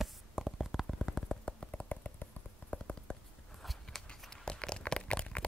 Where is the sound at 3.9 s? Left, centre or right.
Centre.